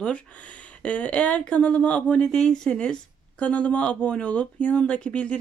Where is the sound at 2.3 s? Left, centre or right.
Centre.